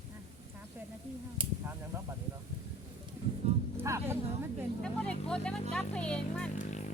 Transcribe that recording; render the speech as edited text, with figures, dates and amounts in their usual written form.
อ่ะ3-8 นาทีเฮา ถามยังเนาะบัดนี้เนาะ มันเป็น แต่บ่ได้กดแต่มันกลับไปเองมัน